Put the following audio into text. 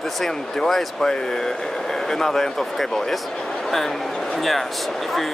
The same device by another end of cable, yes? And yes, if you